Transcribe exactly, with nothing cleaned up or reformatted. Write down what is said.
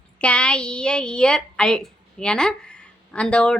க இய இயர் அல் என அந்த.